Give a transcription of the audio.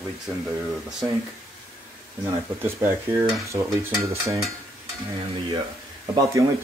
Leaks into the sink. And then I put this back here so it leaks into the sink. And the about the only